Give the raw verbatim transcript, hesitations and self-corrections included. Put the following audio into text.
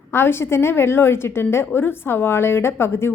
ആവശ്യത്തിന് വെള്ളം ഒഴിച്ചിട്ടുണ്ട്. ഒരു സവാളയുടെ പകുതി.